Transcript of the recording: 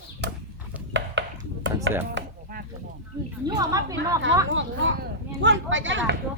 ทางแซ่บ ยั่วมาเป็นนอกเนาะ คนไปจ้า